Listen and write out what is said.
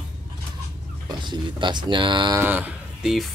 Fasilitasnya TV.